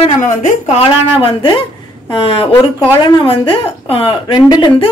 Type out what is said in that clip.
நம்ம வந்து காளானா வந்து ஒரு காளானா வந்து 2ல இருந்து